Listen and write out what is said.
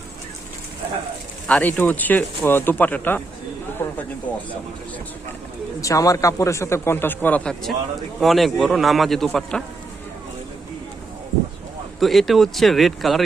আর এটা হচ্ছে দোপাট্টাটা, দোপাট্টাটা কিন্তু অসাম, জামার কাপড়ের সাথে কন্ট্রাস্ট করা থাকছে, অনেক বড় নামাজি দোপাট্টা। তো এটা হচ্ছে রেড কালার।